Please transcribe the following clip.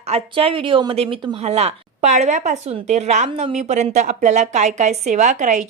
आजच्या व्हिडिओमध्ये मी तुम्हाला पाडव्यापासून ते रामनवमीपर्यंत आपल्याला काय काय सेवा करायची.